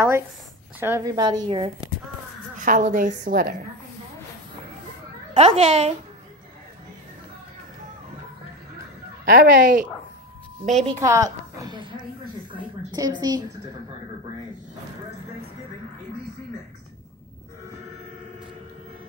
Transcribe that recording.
Alex, show everybody your holiday sweater. Okay. All right. Baby cock. Tipsy. It's a different part of her brain. Fresh Thanksgiving, ABC Next.